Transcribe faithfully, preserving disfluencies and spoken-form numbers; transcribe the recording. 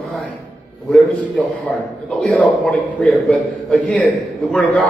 Mind, whatever's in your heart. I know we had our morning prayer, but again, the Word of God.